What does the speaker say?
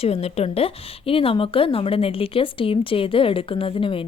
വന്നിട്ടുണ്ട്. ഇനി നമുക്ക് നമ്മുടെ നെല്ലിക്ക സ്റ്റീം ചെയ്ത് എടുക്കുന്നതിന് വേണ്ടി.